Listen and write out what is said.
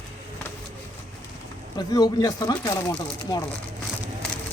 ప్రతిదీ ఓపెన్ చేస్తాను, చాలా బాగుంటుంది మోడల్.